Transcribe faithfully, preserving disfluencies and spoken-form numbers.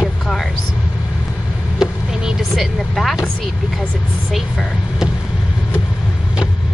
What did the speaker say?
Of cars. They need to sit in the back seat because it's safer.